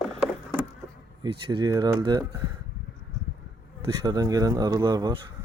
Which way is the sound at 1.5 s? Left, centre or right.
Centre.